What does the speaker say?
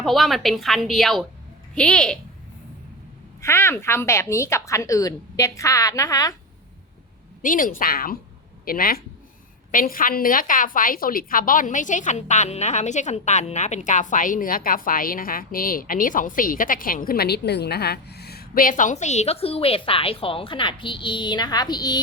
เพราะว่ามันเป็นคันเดียวที่ ห้ามทำแบบนี้กับคันอื่น เด็ดขาดนะคะ นี่13เห็นไหม เป็นคันเนื้อกาไฟ solid carbon ไม่ใช่คันตันนะคะ ไม่ใช่คันตันนะ เป็นกาไฟเนื้อกาไฟนะคะ นี่ อันนี้24ก็จะแข็งขึ้นมานิดนึงนะคะ weight 24ก็คือ weight สายของขนาด PE นะคะ PE.